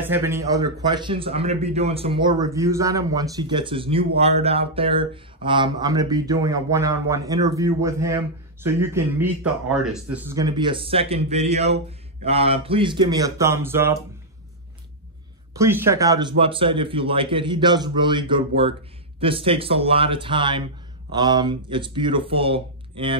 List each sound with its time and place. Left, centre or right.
0.0 s speech: centre
15.5 s speech: centre